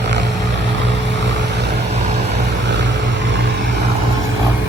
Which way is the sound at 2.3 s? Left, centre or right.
Right.